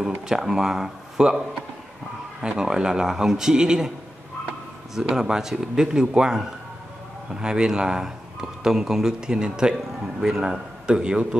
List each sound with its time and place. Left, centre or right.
0.3 s speech: centre
2.4 s speech: centre
5.0 s speech: centre
10.9 s a man's voice: right